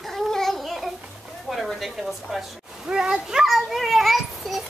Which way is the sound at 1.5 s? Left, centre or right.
Centre.